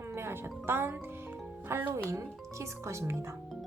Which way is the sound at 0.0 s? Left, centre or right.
Right.